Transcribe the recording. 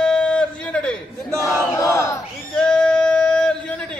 Unity. Zindabad. Teachers unity.